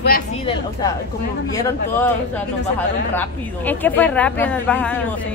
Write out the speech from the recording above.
Fue así, o sea, como vieron todos, o sea, nos bajaron rápido. Es que fue rápido, nos bajaron. Sí.